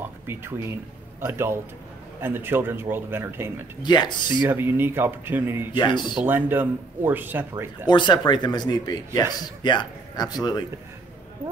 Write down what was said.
Between adult and the children's world of entertainment. Yes. So you have a unique opportunity to blend them or separate them. Or separate them as need be. Yes. Yeah, absolutely.